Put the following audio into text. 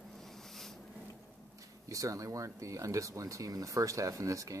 You certainly weren't the undisciplined team in the first half in this game.